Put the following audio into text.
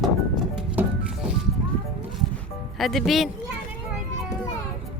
Hadi bin.